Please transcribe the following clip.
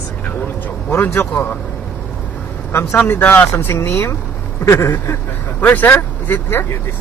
오른쪽. 오른쪽. 감사합니다, 선생님. Where, sir? Is it here? Yeah, this.